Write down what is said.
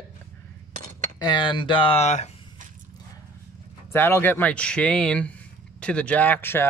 And that'll get my chain to the jackshaft.